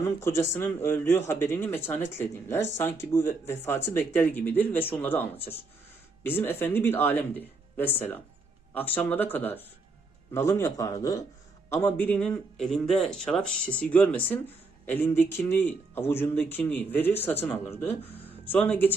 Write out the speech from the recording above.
Hanım kocasının öldüğü haberini metanetle dinler. Sanki bu vefatı bekler gibidir ve şunları anlatır. Bizim efendi bir alemdi. Vesselam. Akşamlara kadar nalın yapardı ama birinin elinde şarap şişesi görmesin, elindekini avucundakini verir satın alırdı. Sonra